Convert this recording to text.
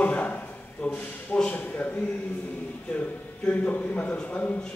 Το πώς επικρατεί και ποιο είναι το κλίμα τέλος πάντων.